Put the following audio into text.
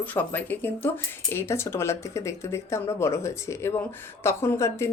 সবাইকে কিন্তু এইটা ছোটোবেলার থেকে দেখতে দেখতে আমরা বড় হয়েছি। এবং তখনকার দিনে।